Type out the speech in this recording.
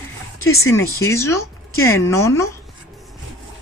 Και συνεχίζω και ενώνω.